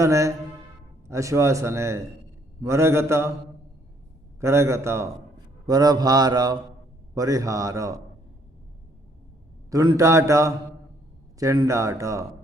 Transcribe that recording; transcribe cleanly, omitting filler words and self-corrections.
ಆಶ್ವಾಸನೆ, ಮರಗತ ಕರಗತ, ಪರಭಾರ ಪರಿಹಾರ, ತುಂಟಾಟ ಚೆಂಡಾಟ.